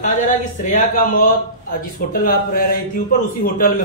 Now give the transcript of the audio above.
कहा जा रहा है कि श्रेया का मौत जिस होटल में आप रह रही थी ऊपर, उसी होटल में।